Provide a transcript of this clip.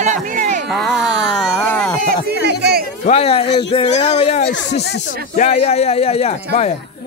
Mire. Vaya, veamos ya. Ya. Vaya.